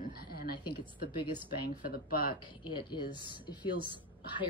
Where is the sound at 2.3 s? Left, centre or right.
Centre.